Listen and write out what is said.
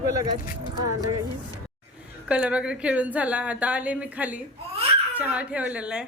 Colour वगैरे खेळून झाला, आता आले मी खाली, चहा ठेवलेला आहे.